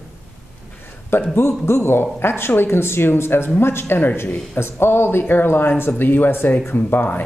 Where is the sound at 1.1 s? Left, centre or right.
Left.